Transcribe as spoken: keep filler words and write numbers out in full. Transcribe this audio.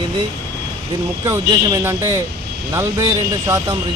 జరిగింది. దీని ముఖ్య ఉద్దేశం ఏంటంటే నలభై రెండు శాతం.